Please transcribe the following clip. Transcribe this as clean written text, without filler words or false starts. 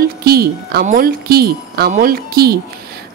কি, আমল কি, আমল কি।